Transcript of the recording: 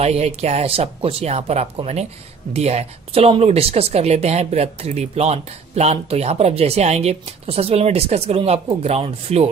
है क्या है, सब कुछ यहाँ पर आपको मैंने दिया है। तो चलो हम लोग डिस्कस कर लेते हैं पूरा 3D plan. तो यहाँ पर आप जैसे आएंगे तो सबसे पहले मैं डिस्कस करूंगा आपको ग्राउंड फ्लोर।